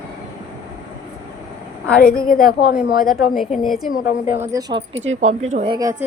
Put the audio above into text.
আর এদিকে দেখো আমি ময়দাটাও মেখে নিয়েছি, মোটামুটি আমাদের সব কিছুই কমপ্লিট হয়ে গেছে।